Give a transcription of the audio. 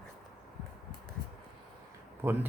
ผล